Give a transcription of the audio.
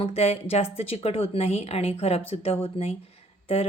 मग ते जास्त चिकट होत नाही आणि खराबसुद्धा होत नाही. तर.